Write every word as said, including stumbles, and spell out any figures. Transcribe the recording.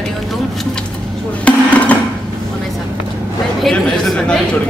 रही हो तुम और मैं साथ मैं फेंकूंगी उस वक्त।